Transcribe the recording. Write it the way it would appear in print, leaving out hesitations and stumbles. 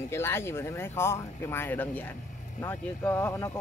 Cái lá gì mình thấy khó, cây mai là đơn giản, nó chỉ có nó có.